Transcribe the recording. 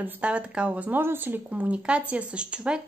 Предоставя такава възможност или комуникация с човек.